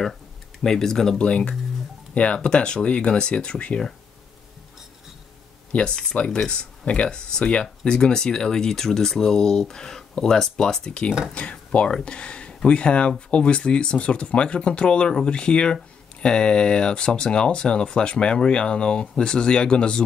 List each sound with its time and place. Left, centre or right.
0.6 s speech: centre
1.2 s speech: left
5.7 s speech: left
11.3 s speech: left